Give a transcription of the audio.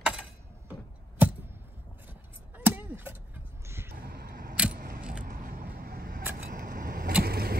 I'm in.